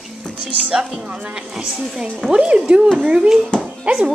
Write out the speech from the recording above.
She's sucking on that nasty thing. What are you doing, Ruby? That's